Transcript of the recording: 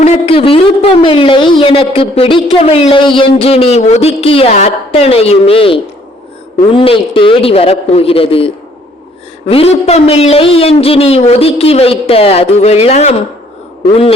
உனக்கு விருப்பமில்லை, எனக்கு பிடிக்கவில்லை என்று நீ ஒதுக்கிய அத்தனையுமே உன்னை தேடி வரப்போகிறது. விருப்பமில்லை என்று நீ ஒதுக்கி வைத்த அதுவெல்லாம் உன்னை